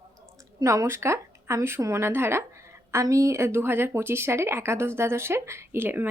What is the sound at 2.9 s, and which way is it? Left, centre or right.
Speech, right.